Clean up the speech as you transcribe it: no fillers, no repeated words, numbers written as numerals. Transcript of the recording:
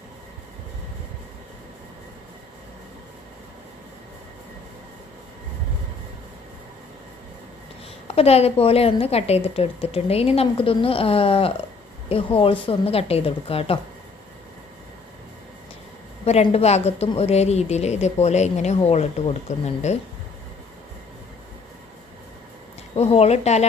അപ്പോൾ അതേപോലെ ഒന്ന് കട്ട് ചെയ്തിട്ട് എടുത്തിട്ടുണ്ട്. ഇനി നമുക്കിതൊന്ന് ഹോൾസ് ഒന്ന് കട്ട് ചെയ്ത് കൊടുക്കാം കേട്ടോ. അപ്പോൾ രണ്ട് ഭാഗത്തും ഒരേ രീതിയിൽ ഇതേപോലെ ഇങ്ങനെ ഹോളിട്ട് കൊടുക്കുന്നുണ്ട്. അപ്പോൾ ഹോളിട്ടാലാണ്